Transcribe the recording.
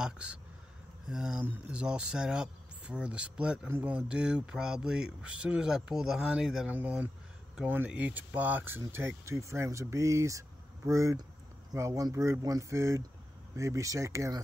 Box is all set up for the split I'm going to do probably as soon as I pull the honey. Then I'm going to go into each box and take 2 frames of bees, brood, well, one brood, one food, maybe shake in a